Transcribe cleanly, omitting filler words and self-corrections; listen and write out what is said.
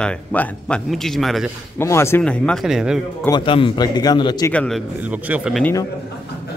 Bueno, muchísimas gracias. Vamos a hacer unas imágenes, a ver cómo están practicando las chicas el boxeo femenino.